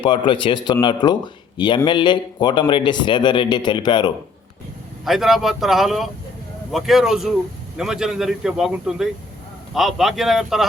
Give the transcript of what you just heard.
ఏర్పాట్లు చేస్తున్నట్లు ఎమ్మెల్యే కోటంరెడ్డి శ్రీధర్ రెడ్డి తెలిపారు. హైదరాబాద్ తరహాలో ఒకే రోజు నిమజ్జనం జరిగితే బాగుంటుంది. ఆ భాగ్యనగర్ తరహా.